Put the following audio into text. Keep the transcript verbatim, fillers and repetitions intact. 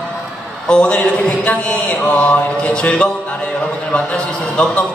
어, 오늘 이렇게 굉장히 어, 이렇게 즐거운 날에 여러분을 만날 수 있어서 너무너무.